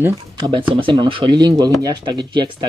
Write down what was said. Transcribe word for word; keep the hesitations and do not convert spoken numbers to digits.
Vabbè, insomma, sembra uno scioglilingua, quindi hashtag G X.